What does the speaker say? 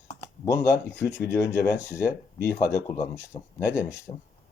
Bundan 2-3 video önce ben size bir ifade kullanmıştım. Ne demiştim?